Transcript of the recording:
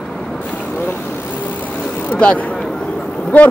Итак, в